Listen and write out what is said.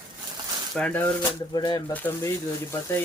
വേണ്ടവർ ബന്ധപ്പെടുക. 89 210.